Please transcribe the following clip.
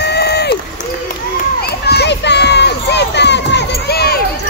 Defense! Defense as a team!